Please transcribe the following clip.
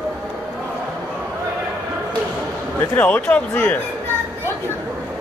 ეთინა ოჭოფ ძიე.